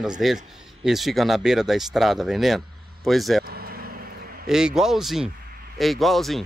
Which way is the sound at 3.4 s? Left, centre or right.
Right.